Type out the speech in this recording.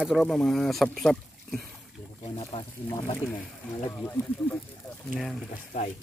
Tropa, mga sapsap. Hindi ko po napasok yung mga pating eh. Mga lagyo. Yan. Bastay.